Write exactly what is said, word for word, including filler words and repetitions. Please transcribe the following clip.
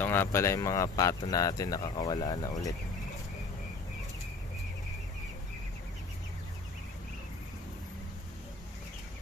Ito nga pala yung mga pato natin, nakakawala na ulit.